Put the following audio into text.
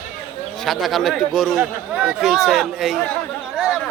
সাদা কালো একটি গরু কিনছেন এই।